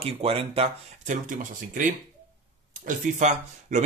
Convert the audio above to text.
40, este es el último Assassin's Creed. El FIFA, lo